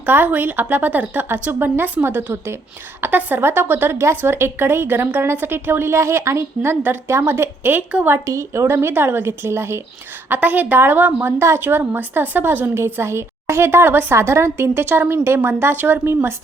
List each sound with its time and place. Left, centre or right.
0.0 s a woman's voice: right
8.2 s a woman's voice: right